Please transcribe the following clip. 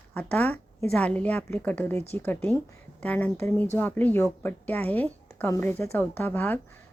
आता हे झालेली आपली कटोरीची कटिंग. त्यानंतर मी जो आपली योगपट्टी आहे, कमरेचा चौथा भाग.